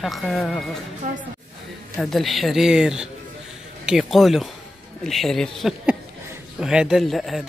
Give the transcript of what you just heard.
هذا الحرير كيقولوا الحرير، وهذا لا، هذا.